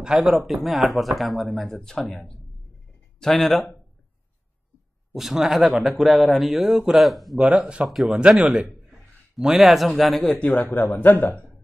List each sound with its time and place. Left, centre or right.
0.0 s speech: centre
5.1 s speech: centre
7.4 s speech: centre
7.9 s speech: centre
10.4 s a man's voice: left